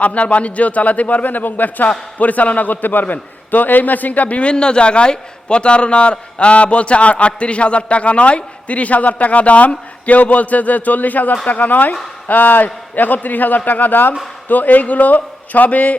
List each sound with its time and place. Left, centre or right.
0.0 s a man's voice: left
4.5 s a man's voice: left